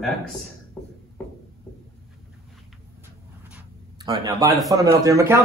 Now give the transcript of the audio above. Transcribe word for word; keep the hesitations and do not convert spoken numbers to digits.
X. All right, now by the fundamental theorem of calculus,